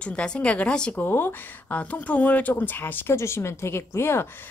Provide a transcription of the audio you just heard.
준다 생각을 하시고 통풍을 조금 잘 시켜주시면 되겠고요.